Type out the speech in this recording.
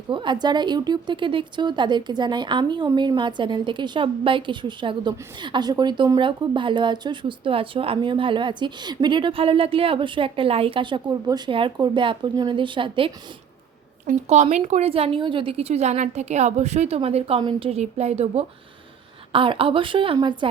আর যারা ইউটিউব থেকে দেখছো তাদেরকে জানাই আমি ওমের মা চ্যানেল থেকে সবাইকে সুস্বাগতম। আশা করি তোমরাও খুব ভালো আছো, সুস্থ আছো, আমিও ভালো আছি। ভিডিওটা ভালো লাগলে অবশ্যই একটা লাইক আশা করব, শেয়ার করবে আপনজনদের সাথে, কমেন্ট করে জানিও যদি কিছু জানার থাকে, অবশ্যই তোমাদের কমেন্টে রিপ্লাই দেবো। আর অবশ্যই আমার